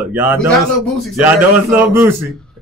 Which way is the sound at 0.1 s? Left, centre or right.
Centre.